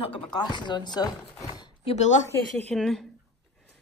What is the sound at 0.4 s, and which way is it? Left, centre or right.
Speech, left.